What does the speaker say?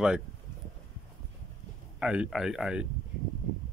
Like I.